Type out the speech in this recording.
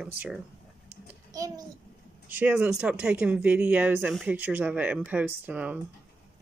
Hamster. She hasn't stopped taking videos and pictures of it and posting them.